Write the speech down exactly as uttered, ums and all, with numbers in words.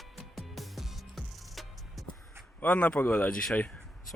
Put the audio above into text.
Ładna pogoda dzisiaj.